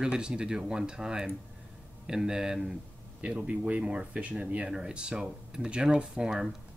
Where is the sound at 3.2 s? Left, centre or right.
Right.